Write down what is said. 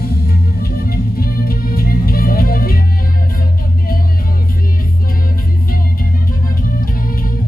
Zapatiele, zapatiele, macizo, macizo.